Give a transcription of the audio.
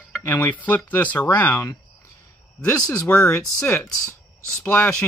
And we flip this around, this is where it sits, splashing.